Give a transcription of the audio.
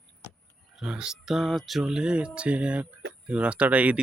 রাস্তা চলেছে এক রাস্তাটা এই দিক।